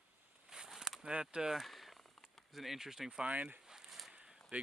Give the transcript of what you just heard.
That is an interesting find. Big